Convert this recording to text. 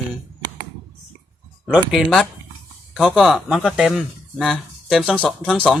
รถกรีนบัส เขาก็มันก็เต็มนะเต็มทั้งสอง